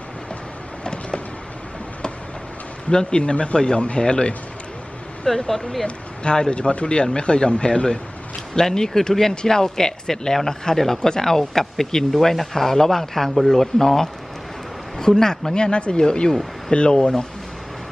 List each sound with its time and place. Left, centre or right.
2.9 s speech: left
5.2 s speech: centre
5.9 s speech: left; by 9.3 s centre
9.3 s speech: left
15.5 s speech: left